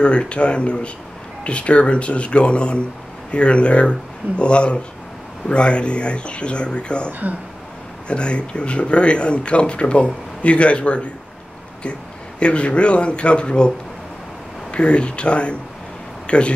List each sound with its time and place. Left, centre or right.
0.0 s speech: left
7.1 s speech: right
8.1 s speech: left
12.4 s speech: left